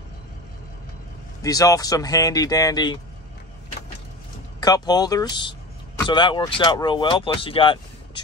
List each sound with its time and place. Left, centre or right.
1.4 s speech: centre
4.6 s speech: centre